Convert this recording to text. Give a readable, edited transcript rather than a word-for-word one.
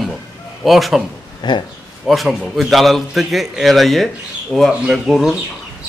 অসম্ভব। হ্যাঁ, অসম্ভব। ওই দালাল থেকে এড়াইয়ে ও আমরা গরুর।